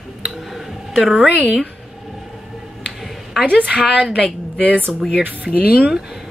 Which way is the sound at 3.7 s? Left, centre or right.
Right.